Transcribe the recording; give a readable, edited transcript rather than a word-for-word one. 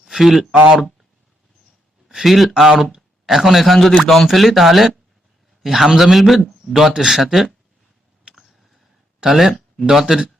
Feel আরদ, feel আরদ। এখন এখান যদি দম ফেলি তাহলে এই হামজা মিলবে দতের সাথে, তাহলে দতের।